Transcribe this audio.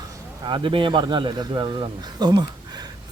ആദ്യമേ ഞാൻ പറഞ്ഞല്ലേ എന്റെ അടുത്ത് വേറെ തന്നു.